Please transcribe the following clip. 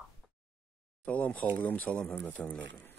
Salam xalqım, salam həmvətənlərim.